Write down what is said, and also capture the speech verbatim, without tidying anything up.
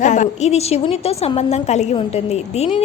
ఇది శివునితో సంబంధం కలిగి ఉంటుంది. దీనిని.